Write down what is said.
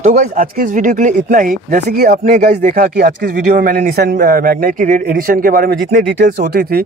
तो गाइस आज की इस वीडियो के लिए इतना ही। जैसे कि आपने गाइस देखा कि आज की इस वीडियो में मैंने निसान मैग्नाइट की रेड एडिशन के बारे में जितने डिटेल्स होती थी।